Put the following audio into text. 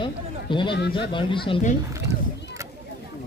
Dongaba dongja, boundary salpen.